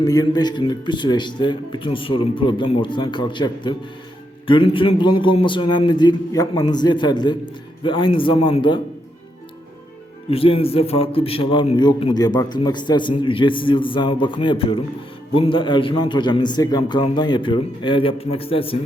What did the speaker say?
25 günlük bir süreçte bütün sorun, problem ortadan kalkacaktır. Görüntünün bulanık olması önemli değil. Yapmanız yeterli. Ve aynı zamanda üzerinizde farklı bir şey var mı yok mu diye baktırmak isterseniz ücretsiz yıldızname bakımı yapıyorum. Bunu da Ercüment Hocam Instagram kanalından yapıyorum. Eğer yaptırmak isterseniz.